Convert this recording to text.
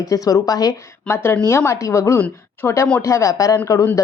स्वरूप आहे. मात्र नियम अटी वगळून छोट्या मोठ्या व्यापाऱ्यांकडून.